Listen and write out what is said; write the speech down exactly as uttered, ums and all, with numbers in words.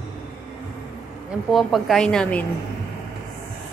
Yan po ang pagkain namin.